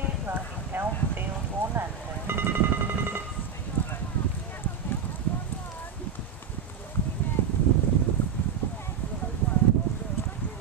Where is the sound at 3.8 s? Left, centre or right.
Left.